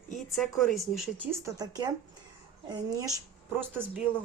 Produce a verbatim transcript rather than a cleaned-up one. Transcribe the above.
І це корисніше тісто таке, ніж просто з білого.